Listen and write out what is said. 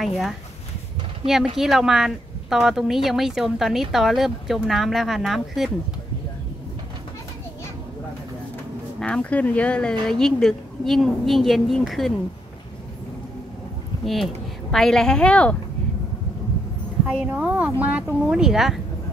เหรอ เนี่ยเมื่อกี้เรามาตอตรงนี้ยังไม่จมตอนนี้ตอเริ่มจมน้ำแล้วค่ะน้ำขึ้น น้ำขึ้นเยอะเลยยิ่งดึกยิ่งเย็นยิ่งขึ้น นี่ไปแล้ว ใครเนาะมาตรงนู้นอีกอะ